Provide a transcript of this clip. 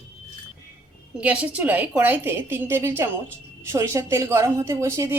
গ্যাসের চুলায় কড়াইতে 3 টেবিল চামচ সরিষার তেল গরম হতে বসিয়ে দিয়ে।